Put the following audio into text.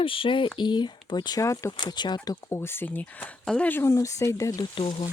Вже і початок осені. Але ж воно все йде до того.